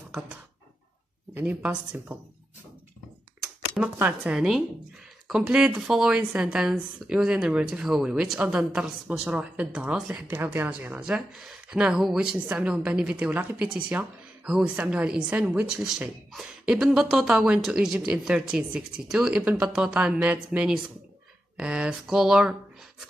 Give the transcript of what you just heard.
فقط، يعني past simple. المقطع الثاني: Complete the following sentence using the relative who which. أيضا درس مشروح في الدروس، اللي حب يعاود يراجع يراجع. حنا who which نستعملوهم باه نيفيتيو la répétition. Who نستعملوها الإنسان، which للشيء. ابن بطوطة went to Egypt in 1362. ابن بطوطة met many scholar.